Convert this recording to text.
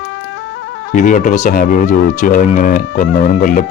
ഇത് കേട്ടപ്പോൾ സഹാബിയോട് ചോദിച്ചു, അതെങ്ങനെ കൊന്നവനും?